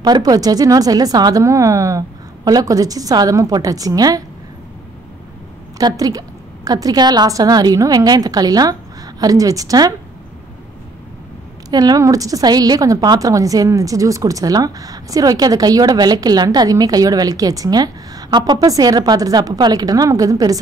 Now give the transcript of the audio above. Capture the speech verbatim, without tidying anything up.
பருப்பு வச்சாச்சு. இன்னொரு சைடில் சாதமும் ஒலை கொதிச்சு சாதமும் போட்டாச்சுங்க. கத்திரிக்காய் கத்திரிக்காய் லாஸ்ட்டாக தான் அரியணும். வெங்காயம் தக்காளிலாம் அரிஞ்சு வச்சுட்டேன். இது எல்லாமே முடிச்சுட்டு சைட்லேயே கொஞ்சம் பாத்திரம் கொஞ்சம் சேர்ந்துருந்துச்சு ஜூஸ் குடிச்சதெல்லாம். சரி ஓகே, அதை கையோட விளக்கிடலான்ட்டு அதையுமே கையோட விளக்கியாச்சுங்க. அப்பப்போ சேர்கிற பாத்திரத்தை அப்பப்போ விளக்கிட்டோம்னா நமக்கு எதுவும் பெருசாக.